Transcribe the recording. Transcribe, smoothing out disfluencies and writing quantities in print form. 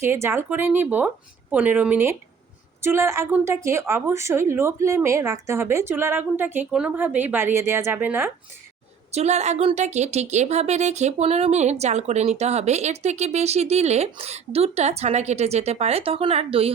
জাল করে নিব 15 মিনিট। চুলার আগুনটাকে অবশ্যই লো ফ্লেমে রাখতে হবে। চুলার আগুনটাকে কোনোভাবেই বাড়িয়ে দেওয়া যাবে না। চুলার আগুনটাকে ঠিক এভাবে রেখে 15 মিনিট জাল করে নিতে হবে। এর থেকে বেশি দিলে দুধটা ছানা কেটে যেতে পারে, তখন আর দই।